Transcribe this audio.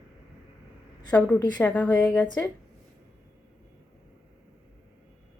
সব রুটি সেঁকা হয়ে গেছে।